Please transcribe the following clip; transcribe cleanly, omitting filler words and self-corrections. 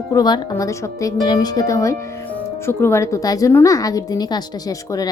শুক্রবার আমাদের সপ্তাহে নিরামিষ খেতে হয় শুক্রবারে, তো তাই জন্য না আগের দিনই কাজটা শেষ করে।